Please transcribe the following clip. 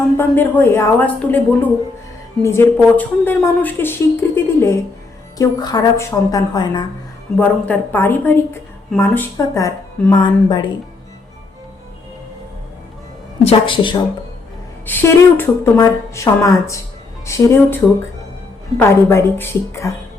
সন্তানদের হয়ে আওয়াজ তুলে বলুক, নিজের পছন্দের মানুষকে স্বীকৃতি দিলে কেউ খারাপ সন্তান হয় না, বরং তার পারিবারিক মানসিকতার মান বাড়ে। যাক সেসব, সেরে উঠুক তোমার সমাজ, সেরে উঠুক পারিবারিক শিক্ষা।